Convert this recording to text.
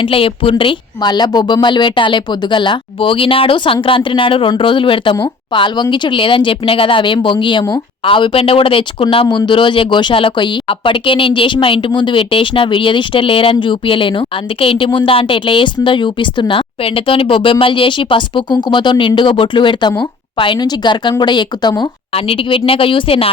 ఇంట్లో చెప్పుండ్రి. మళ్ళా బొబ్బెమ్మలు పెట్టాలే పొద్దుగల. భోగినాడు సంక్రాంతి నాడు 2 రోజులు పెడతాము. పాలు వంగిచుడు లేదని చెప్పినా కదా, అవేం బొంగియము. ఆవు పెండ కూడా తెచ్చుకున్నా ముందు రోజే గోశాల కొయ్యి. అప్పటికే నేను చేసి మా ఇంటి ముందు పెట్టేసిన, వీడియో తీస్తే లేరని చూపియలేను. అందుకే ఇంటి ముందా అంటే ఎట్లా చేస్తుందో చూపిస్తున్నా. పెండతోని బొబ్బెమ్మలు చేసి పసుపు కుంకుమతో నిండుగా బొట్లు పెడతాము. పైనుంచి గరకను కూడా ఎక్కుతాము. అన్నిటికి పెట్టినాక చూస్తే.